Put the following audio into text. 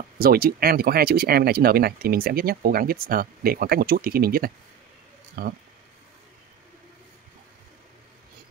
Rồi chữ an thì có hai chữ, chữ A bên này, chữ N bên này, thì mình sẽ viết nhé, cố gắng viết để khoảng cách một chút thì khi mình viết này. Đó.